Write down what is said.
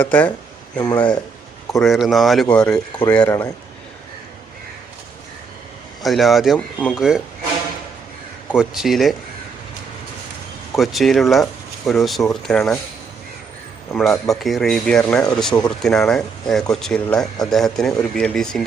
ഇന്നത്തെ നമ്മളെ കൊറിയർ 4 കൊറിയറാണ്. അതിലാദ്യം നമുക്ക് കൊച്ചിയിലുള്ള ഒരു സുഹൃത്തിനാണ്, നമ്മളെ ബക്കീർ റേബിയറിനെ ഒരു സുഹൃത്തിനാണ് കൊച്ചിയിലുള്ള. അദ്ദേഹത്തിന് ഒരു BLDCന്റെ.